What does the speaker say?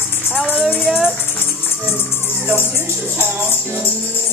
Hallelujah. Don't use your towel.